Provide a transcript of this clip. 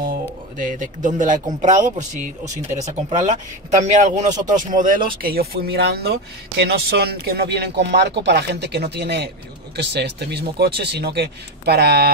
De dónde la he comprado, por si os interesa comprarla. También algunos otros modelos que yo fui mirando que no vienen con marco para gente que no tiene, yo qué sé, este mismo coche, sino que para